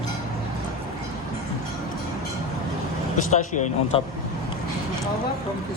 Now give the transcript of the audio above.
Pistachio on top. From.